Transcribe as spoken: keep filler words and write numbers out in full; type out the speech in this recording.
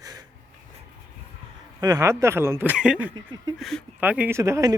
আমি হাত দেখালাম তোকে, পাখি কিছু দেখাইনি।